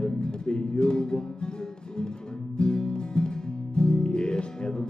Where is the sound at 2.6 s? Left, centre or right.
Left.